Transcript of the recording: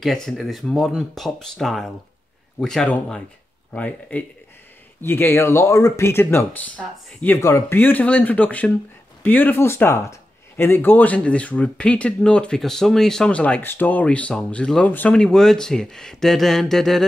Gets into this modern pop style, which I don't like, right? You get a lot of repeated notes. You've got a beautiful introduction, beautiful start, and it goes into this repeated notes because so many songs are like story songs. There's so many words here. Da da da da.